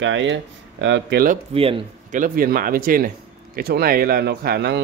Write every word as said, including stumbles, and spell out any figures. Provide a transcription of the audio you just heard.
Cái uh, cái lớp viền, cái lớp viền mạ bên trên này, cái chỗ này là nó khả năng.